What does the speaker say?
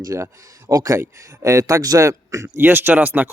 Ok. Także jeszcze raz na